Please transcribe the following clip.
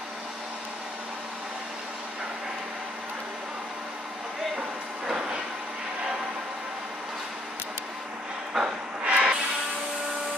(no speech)